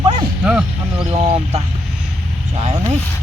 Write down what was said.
પડે ને. હા. અમે વળી ઓમ તા આયો નહીં.